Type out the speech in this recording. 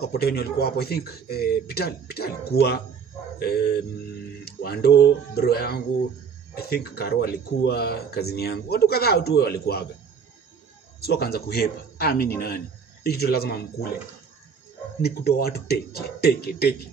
Wakapotea wenye walikuwa hapo. I think Peter alikuwa, Wando bro yangu, I think Karo alikuwa kazini yangu, watu kadhaa tu walikuwaga. So wakaanza kuhepa. Ah, mimi ni nani? Hii kitu lazima mkule. Ni kutoa watu teke teke teke.